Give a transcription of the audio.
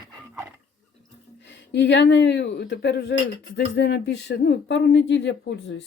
І я нею тепер вже десь на більше, ну, пару неділь я пользуюсь.